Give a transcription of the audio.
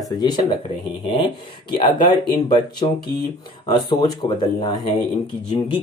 Suggestion रख रहे हैं कि अगर इन बच्चों की सोच को बदलना है, इनकी जिंदगी।